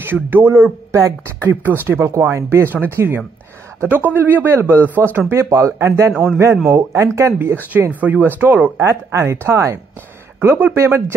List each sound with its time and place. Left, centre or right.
0.0 s a man's voice: right
2.0 s a man's voice: right
3.8 s a man's voice: right
5.3 s speech: right
6.1 s a man's voice: right
8.0 s speech: right
8.8 s speech: right
10.4 s a man's voice: right